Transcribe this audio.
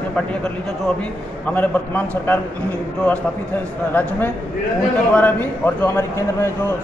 पार्टियां कर लीजिए, जो अभी हमारे वर्तमान सरकार जो स्थापित है इस राज्य में, उनके द्वारा भी, और जो हमारी केंद्र में जो।